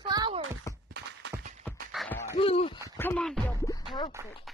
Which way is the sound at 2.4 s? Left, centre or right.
Left.